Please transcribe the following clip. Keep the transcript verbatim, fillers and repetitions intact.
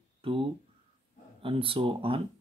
two and so on.